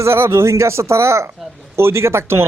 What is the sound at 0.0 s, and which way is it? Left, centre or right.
Speech, right.